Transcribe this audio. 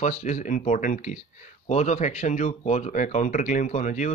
First is important case. Cause of action जो cause counter claim का होना चाहिए वो।